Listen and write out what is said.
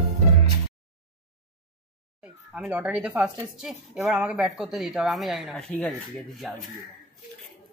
আমি লটারিতে ফার্স্ট এসেছি, এবার আমাকে ব্যাট করতে দিতে হবে, আমি জানি না। ঠিক আছে ঠিক আছে, যাও দিয়ে দাও।